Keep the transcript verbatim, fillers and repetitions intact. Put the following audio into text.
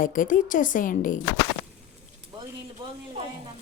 Like అయితే ఇచ్చేసేయండి. భోగి నీళ్ళు భోగి నీళ్ళు.